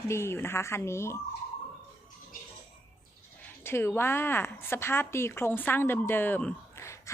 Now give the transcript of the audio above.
ดีอยู่นะคะคันนี้ ถือว่าสภาพดีโครงสร้างเดิมๆ